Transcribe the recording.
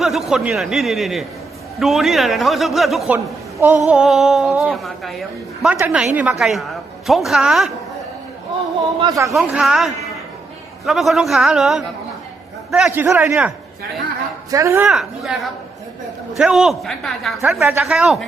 พื่อทุกคนนี่นะนี่นี่นี่นี่ดูนี่นะเขาเพื่อทุกคน โอ้โห เชียร์มาไกลครับ มาจากไหนนี่มาไกลสงขลาโอ้โหมาจากสงขลาเราเป็นคนสงขลาเหรอได้อาชีพเท่าไหร่เนี่ย 150,000 ครับ 150,000 แกครับ เซอู 180,000จาก 180,000จากใครเอ้า